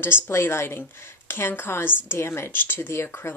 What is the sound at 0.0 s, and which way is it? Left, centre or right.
Speech, left.